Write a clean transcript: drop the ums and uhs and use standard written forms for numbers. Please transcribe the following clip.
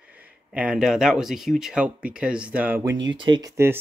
And that was a huge help because when you take this